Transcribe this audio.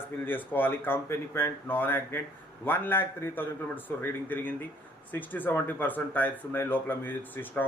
Fill చేసుకోవాలి. Company paint, non accident, 1,03,000 kilometers reading తిరిగింది. 60-70% tyres ఉన్నాయి. లోపల మ్యూజిక్ సిస్టమ్.